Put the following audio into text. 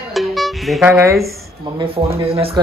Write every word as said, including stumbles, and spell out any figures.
देखा guys, mummy phone business कर।